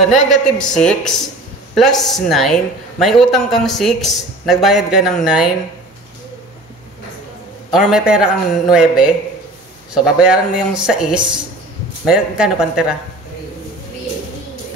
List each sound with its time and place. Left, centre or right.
0.0 s speech: centre
7.7 s speech: centre